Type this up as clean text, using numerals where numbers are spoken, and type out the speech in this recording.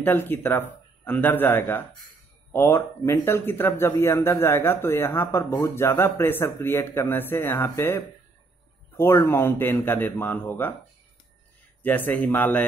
Mental की तरफ अंदर जाएगा और मेंटल की तरफ जब ये अंदर जाएगा तो यहाँ पर बहुत ज़्यादा प्रेशर क्रिएट करने से यहाँ पे फोल्ड माउंटेन का निर्माण होगा, जैसे हिमालय।